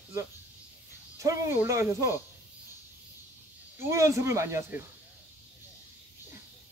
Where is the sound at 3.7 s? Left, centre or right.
Right.